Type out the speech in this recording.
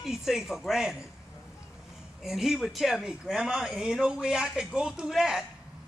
These things for granted. And he would tell me, Grandma, ain't no way I could go through that.